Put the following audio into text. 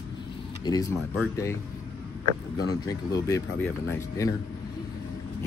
It is my birthday. We're gonna drink a little bit, probably have a nice dinner.